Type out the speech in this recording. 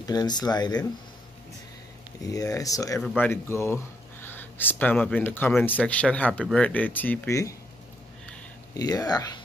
And sliding. Yeah, so everybody go spam up in the comment section. Happy birthday, TP. Yeah.